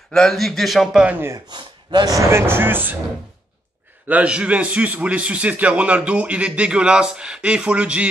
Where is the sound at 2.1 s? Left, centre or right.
Right.